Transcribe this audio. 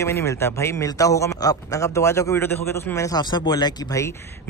में नहीं मिलता। भाई मिलता होगा, अगर आप दोबारा जाकर वीडियो देखोगे तो उसमें मैंने साफ साफ बोला है कि भाई।